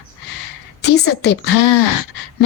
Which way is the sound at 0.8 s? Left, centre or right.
Left.